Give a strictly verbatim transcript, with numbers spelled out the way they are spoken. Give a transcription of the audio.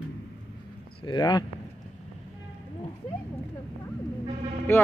Será? Não sei, vamos tentar, né? Eu